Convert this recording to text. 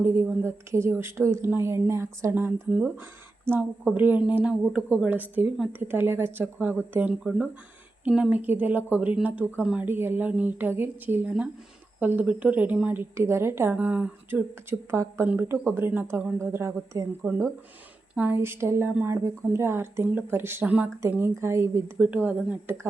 ಒಂದು 10 ಕೆಜಿಯಷ್ಟು ಇದನ್ನು ಎಣ್ಣೆ ಹಾಕ್ಸೋಣ ಅಂತಂದು ನಾವು ಕೊಬ್ಬರಿ ಎಣ್ಣೆನ ಊಟಕ್ಕೂ ಬಳಸ್ತೀವಿ ಮತ್ತು ತಲೆಗೆ ಹಚ್ಚೋಕ್ಕೂ ಆಗುತ್ತೆ ಅಂದ್ಕೊಂಡು ಇನ್ನು ಮಿಕ್ಕಿದ್ದೆಲ್ಲ ಕೊಬ್ಬರಿನ ತೂಕ ಮಾಡಿ ಎಲ್ಲ ನೀಟಾಗಿ ಚೀಲನ ಹೊಲ್ದುಬಿಟ್ಟು ರೆಡಿ ಮಾಡಿ ಇಟ್ಟಿದ್ದಾರೆ. ಚುಪ್ಪಾಕಿ ಬಂದುಬಿಟ್ಟು ಕೊಬ್ಬರಿನ ತೊಗೊಂಡೋದ್ರಾಗುತ್ತೆ ಅಂದ್ಕೊಂಡು. ಇಷ್ಟೆಲ್ಲ ಮಾಡಬೇಕು ಅಂದರೆ 6 ತಿಂಗಳು ಪರಿಶ್ರಮ. ತೆಂಗಿನಕಾಯಿ ಬಿದ್ದುಬಿಟ್ಟು ಅದನ್ನು ಅಟ್ಟಕ್ಕೆ.